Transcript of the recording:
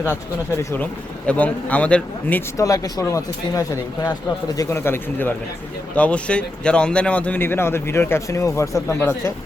রাজকন্যা শাড়ি শোরুম এবং আমাদের নিচতলা একটা শোরুম আছে সীমা শাড়ি, ওখানে আসলে আপনারা যে কোনো কালেকশন নিতে পারবেন। তো অবশ্যই যারা অনলাইনের মাধ্যমে নেবেন, আমাদের ভিডিওর ক্যাপশন এবং হোয়াটসঅ্যাপ নাম্বার আছে।